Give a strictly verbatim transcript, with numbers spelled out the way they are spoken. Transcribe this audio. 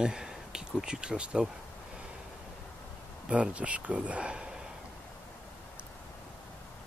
Kikucik został. Bardzo szkoda.